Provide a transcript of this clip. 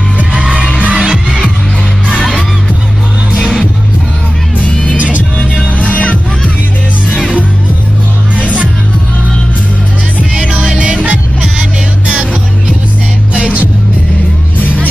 Sẽ nói lên tất cả nếu ta còn yêu sẽ quay trở về.